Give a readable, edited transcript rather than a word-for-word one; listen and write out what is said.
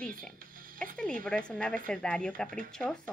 Dice, este libro es un abecedario caprichoso.